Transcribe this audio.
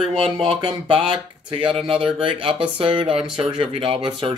Everyone, welcome back to yet another great episode. I'm Sergio Vidal with